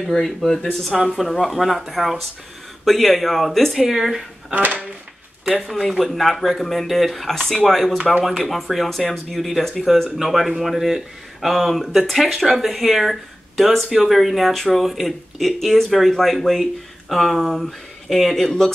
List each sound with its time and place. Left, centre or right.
0.7 s speech: centre
4.6 s speech: right
5.6 s speech: centre
7.2 s speech: centre